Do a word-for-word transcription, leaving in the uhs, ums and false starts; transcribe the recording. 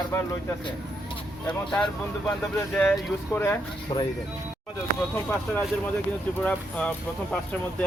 বারবার লইতেছে এবং তার বন্ধু বান্ধবদের যে ইউজ করে। প্রথম পাঁচটা রাজ্যের মধ্যে কিন্তু ত্রিপুরা আহ, প্রথম পাঁচটার মধ্যে।